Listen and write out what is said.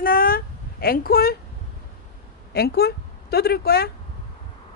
나 앵콜? 앵콜? 또 들을 거야?